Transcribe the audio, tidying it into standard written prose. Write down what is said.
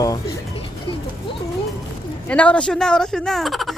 Yan na, orasyon na, orasyon na.